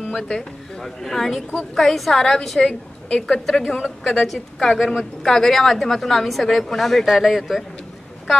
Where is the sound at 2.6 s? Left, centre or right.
Left.